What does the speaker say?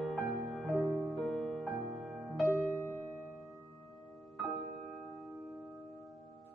(no speech)